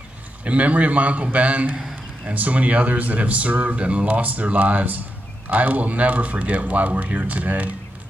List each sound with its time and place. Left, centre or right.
0.4 s speech: right